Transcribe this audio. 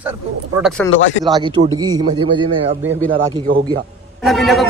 Sir को protection दो भाई। राखी टूट गई मजे मजे में, अब बिना राखी के हो गया।